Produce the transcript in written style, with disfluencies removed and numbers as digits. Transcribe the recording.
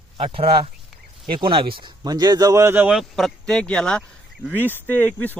18, 19, म्हणजे जवळजवळ प्रत्येक याला 20 ते 21.